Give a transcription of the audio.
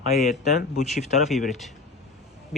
Ayrıyetten bu çift taraf hibrit.